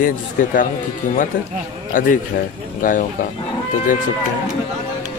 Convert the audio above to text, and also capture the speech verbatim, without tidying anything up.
जिसके कारण की कीमत अधिक है गायों का। तो देख सकते हैं।